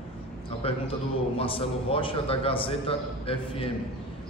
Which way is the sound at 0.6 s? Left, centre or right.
Left.